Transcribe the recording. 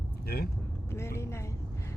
Yeah? Very nice.